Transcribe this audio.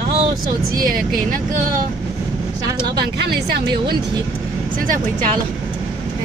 然后手机也给那个啥老板看了一下，没有问题，现在回家了。